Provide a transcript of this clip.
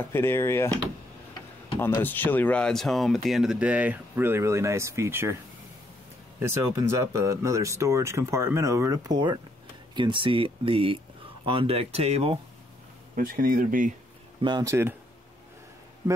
Cockpit area on those chilly rides home at the end of the day. Really, really nice feature. This opens up another storage compartment over to port. You can see the on-deck table, which can either be mounted